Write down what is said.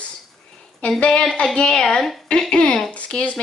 And then again, excuse me.